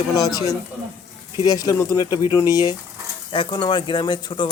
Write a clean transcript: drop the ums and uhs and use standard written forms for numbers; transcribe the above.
ভালো আছেন। ফিরে আসলাম নতুন একটা ভিডিও নিয়ে। এখন আমার গ্রামের ছোট।